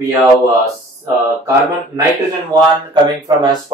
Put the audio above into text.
We have carbon nitrogen 1 coming from